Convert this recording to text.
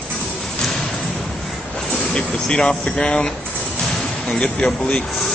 Keep the feet off the ground and get the obliques.